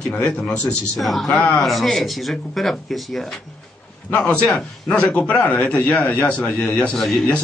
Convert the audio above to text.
De esta, no sé si serán caras, no sé si recupera, porque si No, o sea, no recuperaron, este ya se.